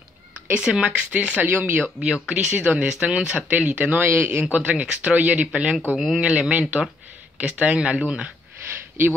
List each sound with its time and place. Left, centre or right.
0.5 s a man's voice: centre
5.9 s speech: centre